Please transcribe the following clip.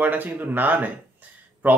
আছে কিন্তু না নেয়।